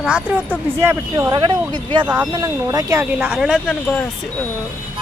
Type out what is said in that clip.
ರಾತ್ರಿ ಹೊತ್ತು ಬ್ಯುಸಿ ಆಗಿಬಿಟ್ವಿ, ಹೊರಗಡೆ ಹೋಗಿದ್ವಿ. ಅದಾದಮೇಲೆ ನಂಗೆ ನೋಡೋಕ್ಕೆ ಆಗಿಲ್ಲ. ಅರಳೋದು ನನಗೆ.